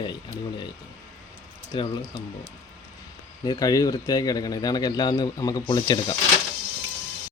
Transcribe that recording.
അടിപൊളിയായി. ഇത്രയേ ഉള്ളൂ സംഭവം. ഇത് കഴുകി വൃത്തിയാക്കി എടുക്കണം. ഇതാണൊക്കെ എല്ലാം ഒന്ന് നമുക്ക് പൊളിച്ചെടുക്കാം.